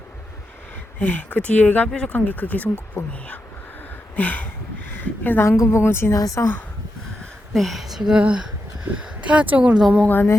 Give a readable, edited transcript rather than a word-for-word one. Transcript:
네, 그 뒤에가 뾰족한 게 그게 송곳봉이에요. 네, 그래서 남금봉을 지나서 네, 지금 태화 쪽으로 넘어가는.